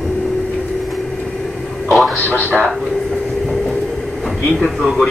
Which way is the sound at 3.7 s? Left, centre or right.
Centre.